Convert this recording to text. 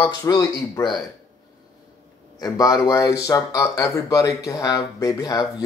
Really eat bread. And by the way, everybody can maybe have.